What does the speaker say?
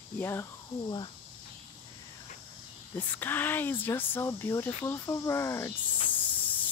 Yahuwah. The sky is just so beautiful for words.